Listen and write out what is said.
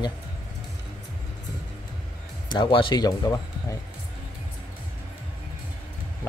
Nha. Đã qua sử dụng các bác. Đấy.